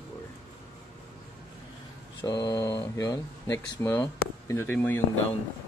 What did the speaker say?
So, yun. Next mo, pindutin mo yung down.